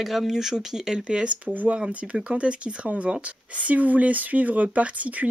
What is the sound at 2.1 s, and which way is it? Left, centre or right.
Speech, right.